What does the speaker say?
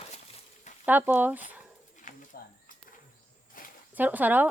Tapos, saro-saro.